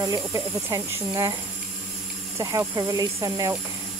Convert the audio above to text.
A little bit of attention there to help her release her milk.